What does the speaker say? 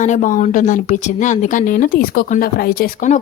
బాగుంటుంది అనిపించింది. అందుకని నేను తీసుకోకుండా ఫ్రై చేసుకొని.